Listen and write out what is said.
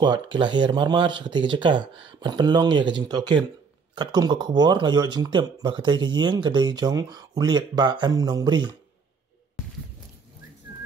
Squad ki la her marmar sha katei ka jaka ban pynlong ïa ka jingtohkit. Katkum ka khubor la ïoh jingtip ba katei ka ïing ka dei jong u Late Bah M Nongbri.